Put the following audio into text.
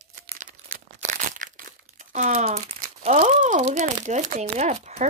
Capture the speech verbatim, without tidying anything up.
Oh, oh, we got a good thing. We got a purple.